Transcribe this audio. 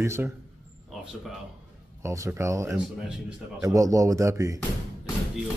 You, sir? Officer Powell. Officer Powell. And, I'm asking you to step outside. And what law would that be? It's a